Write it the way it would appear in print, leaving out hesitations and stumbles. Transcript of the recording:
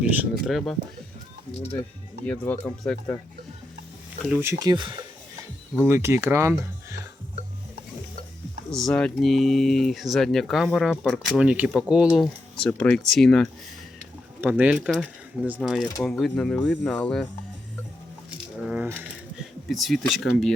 Більше не треба. Буде. Є два комплекта ключиків, великий екран, задня камера, парктроніки по колу, це проекційна панелька. Не знаю, як вам видно, не видно, але підсвіточка амбієнтна.